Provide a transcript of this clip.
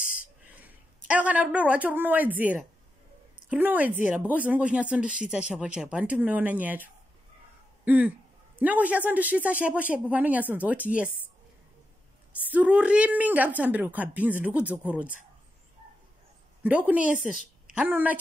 Aiwa, kana rudo rwacho runowedzera, runowedzera, because unenge uchinyatsondisvitsa chaipo chaipo. Handiti munoona nyaya yacho? Unenge uchinyatsondisvitsa chaipo chaipo panonyatsonzwa kuti yes, rurimi ngarutambire kabhinzi. Ndiri kudzokorodza, ndokune yesezve hanona.